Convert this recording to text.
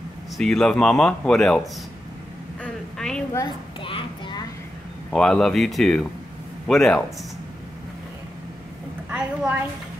So you love Mama? What else? I love Dada. Oh, I love you too. What else? I like.